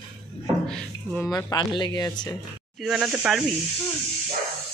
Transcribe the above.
মামার পান লেগে আছে। তুই বানাতে পারবি?